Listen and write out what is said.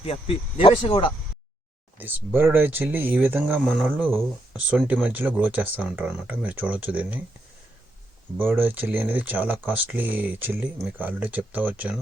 This bird eye chilli ఈ విధంగా మనోళ్ళు సొంటి మధ్యలో గ్రో చేస్తూ ఉంటారు అనమాట. మీరు చూడొచ్చు దీన్ని. Bird eye chilli అనేది చాలా కాస్ట్లీ చిల్లీ, మీకు ఆల్రెడీ చెప్తా వచ్చాను.